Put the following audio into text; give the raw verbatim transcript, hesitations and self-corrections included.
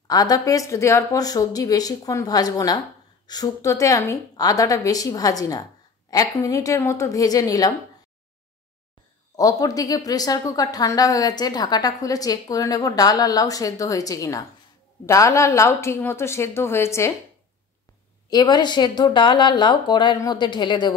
আদা পেস্ট দেওয়ার পর সবজি বেশিক্ষণ ভাজবো না, শুক্তোতে আমি আদাটা বেশি ভাজি না, এক মিনিটের মতো ভেজে নিলাম। অপরদিকে প্রেসার কুকার ঠান্ডা হয়ে গেছে, ঢাকাটা খুলে চেক করে নেব ডাল আর লাউ সেদ্ধ হয়েছে কিনা। ডাল আর লাউ ঠিক মতো সেদ্ধ হয়েছে। এবারে সেদ্ধ ডাল আর লাউ কড়াইয়ের মধ্যে ঢেলে দেব।